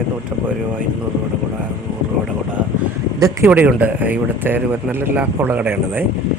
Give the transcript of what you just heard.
150 രൂപ, 200 രൂപയുടെ കുട, 100 രൂപയുടെ കുട, ഇതൊക്കെ ഇവിടെയുണ്ട്. ഇവിടുത്തെ ഒരു നല്ല ലാഭമുള്ള കടയാണിത്.